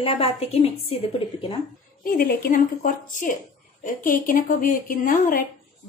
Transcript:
എല്ലാ ഭാഗത്തേക്കും മിക്സ് ചെയ്ത് പിടിപ്പിക്കണം. ഇതിലേക്ക് നമുക്ക് കുറച്ച് കേക്കിനൊക്കെ ഉപയോഗിക്കുന്ന റെഡ്